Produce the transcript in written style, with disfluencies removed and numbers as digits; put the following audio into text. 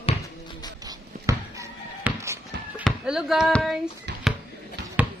Hello guys!